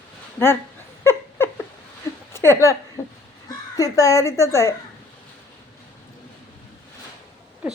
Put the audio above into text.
धर. त्याला ती तयारीतच आहे.